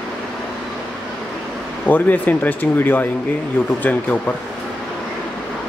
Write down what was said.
और भी ऐसे इंटरेस्टिंग वीडियो आएंगे यूट्यूब चैनल के ऊपर।